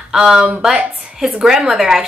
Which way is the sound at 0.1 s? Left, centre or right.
Centre.